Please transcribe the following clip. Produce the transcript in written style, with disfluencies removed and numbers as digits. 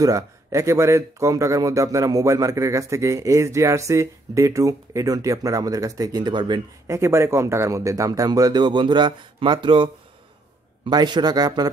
বন্ধুরা, একেবারে কম টাকার মধ্যে আপনারা মোবাইল মার্কেটের কাছ থেকে HDRC D2 এই ড্রোনটি আপনারা আমাদের কাছ থেকে কিনতে পারবেন একেবারে কম টাকার মধ্যে। দামটা আমি বলে দেবো বন্ধুরা, মাত্র 2200 টাকায় আপনারা।